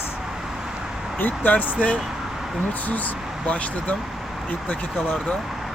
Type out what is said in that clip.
İlk derste umutsuz başladım ilk dakikalarda.